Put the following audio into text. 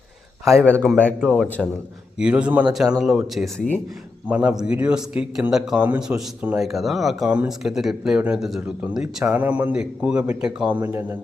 Hi, welcome back to our channel. ఈరోజు మన ఛానల్లో వచ్చేసి మన వీడియోస్కి కింద కామెంట్స్ వస్తున్నాయి కదా, ఆ కామెంట్స్కి అయితే రిప్లై ఇవ్వడం అయితే జరుగుతుంది. చాలామంది ఎక్కువగా పెట్టే కామెంట్ ఏంటంటే,